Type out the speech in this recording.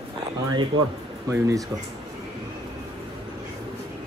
हाँ एक और मायोनीज का।